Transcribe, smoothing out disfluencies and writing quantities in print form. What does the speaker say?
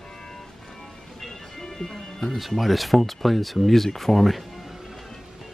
Somebody's phone's playing some music for me.